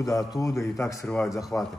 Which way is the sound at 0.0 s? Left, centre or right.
Left.